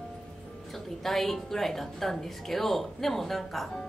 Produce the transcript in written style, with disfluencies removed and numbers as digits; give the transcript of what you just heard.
ちょっと痛いぐらいだったんですけど、でもなんか。